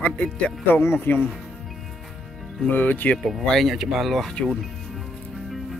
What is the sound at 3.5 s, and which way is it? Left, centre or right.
Speech, centre.